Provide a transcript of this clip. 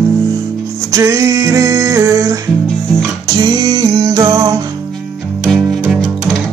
Jaded kingdom.